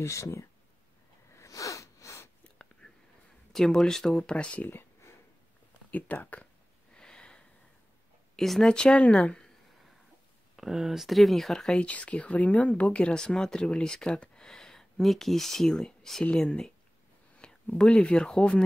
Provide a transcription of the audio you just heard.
Лишнее. Тем более, что вы просили. Итак, изначально с древних архаических времен боги рассматривались как некие силы Вселенной. Были верховные.